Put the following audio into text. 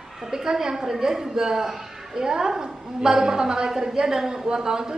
Tapi kan yang kerja juga ya baru pertama kali kerja, dan wartawan tuh.